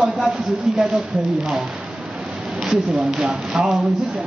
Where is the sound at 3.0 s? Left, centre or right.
Right.